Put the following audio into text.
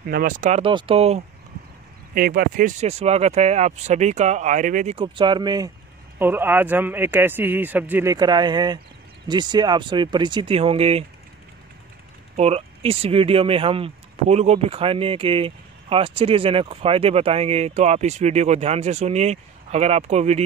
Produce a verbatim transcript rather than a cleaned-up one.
नमस्कार दोस्तों, एक बार फिर से स्वागत है आप सभी का आयुर्वेदिक उपचार में। और आज हम एक ऐसी ही सब्जी लेकर आए हैं जिससे आप सभी परिचित ही होंगे। और इस वीडियो में हम फूल गोभी खाने के आश्चर्यजनक फ़ायदे बताएंगे, तो आप इस वीडियो को ध्यान से सुनिए। अगर आपको वीडियो।